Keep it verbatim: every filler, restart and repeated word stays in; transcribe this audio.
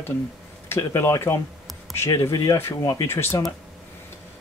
And click the bell icon, share the video if you might be interested in it.